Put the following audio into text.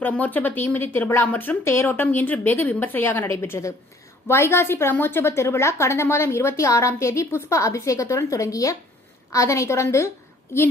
பிரம்மோற்சவ தீமிதி திருவிழா மற்றும் தேரோட்டம் இன்று வெகு விமர்சையாக நடைபெற்றது. வைகாசி பிரம்மோற்சவ திருவிழா கடந்த மாதம் 26ஆம் தேதி புஷ்ப அபிஷேகத்துடன் தொடங்கிய அதனைத் தொடர்ந்து.